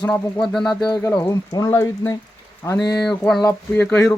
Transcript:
आपण कोणत्या नातेवाईकाला होम फोन लावित नाही आणि कोणाला एकही.